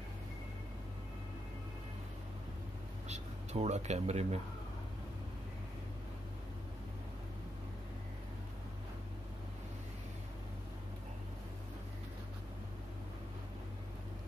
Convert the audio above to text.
थोड़ा कैमरे में।